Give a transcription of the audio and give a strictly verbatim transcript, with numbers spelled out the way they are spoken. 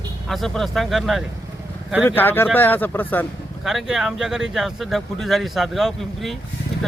असं प्रस्थान करणार आहे. कारण की तुम्ही काय आमच्या- करताय असं प्रस्थान? कारण की आमच्याकडे जास्त ढगफुटी झाली सातगाव, पिंपरी इथं.